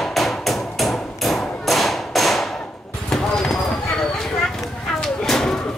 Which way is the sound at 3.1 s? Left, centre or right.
Centre.